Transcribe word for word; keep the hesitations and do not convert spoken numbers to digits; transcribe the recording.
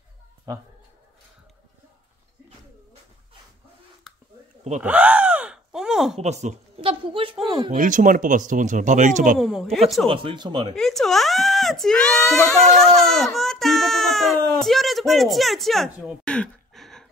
아. 뽑았다. 어머. 뽑았어. 나 보고 싶었는데. 어, 일 초 만에 뽑았어. 저번처럼. 봐봐, 일 초 봐. 어머, 어머, 어머. 일 초. 똑같이 뽑았어. 일 초 만에. 일 초. 와, 지우야. 뽑았다. 뽑았다. 뽑았다. 지열해줘, 빨리. 어. 지열, 지열. 어, 지열.